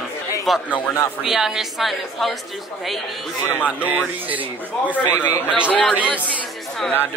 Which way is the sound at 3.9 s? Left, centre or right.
Right.